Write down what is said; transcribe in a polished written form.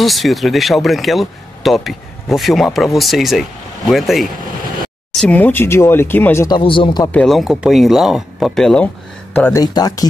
Os filtros, deixar o branquelo top. Vou filmar pra vocês aí. Aguenta aí. Esse monte de óleo aqui, mas eu tava usando um papelão que eu ponho lá, ó, papelão, pra deitar aqui.